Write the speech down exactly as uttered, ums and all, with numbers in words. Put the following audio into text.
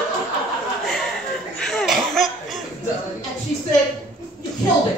And she said, you killed it.